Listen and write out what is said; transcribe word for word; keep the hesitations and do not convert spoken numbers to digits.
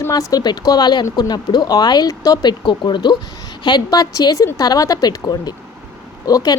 మాస్కులు పెట్టుకోవాలి అనుకున్నప్పుడు ఆయిల్తో పెట్టుకోకూడదు, హెడ్ బాత్ చేసిన తర్వాత పెట్టుకోండి, ఓకే.